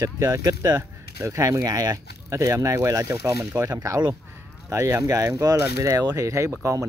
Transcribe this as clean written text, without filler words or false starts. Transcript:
Xịt kích được 20 ngày rồi. Đó thì hôm nay quay lại cho con mình coi tham khảo luôn. Tại vì hôm nay em có lên video thì thấy bà con mình.